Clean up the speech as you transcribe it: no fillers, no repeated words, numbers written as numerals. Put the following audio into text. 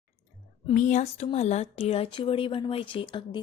मी आज तुम्हाला तिळाची वडी बनवायची अगदी.